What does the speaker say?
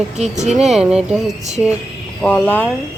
কি চিনেন? এটা হচ্ছে কলার।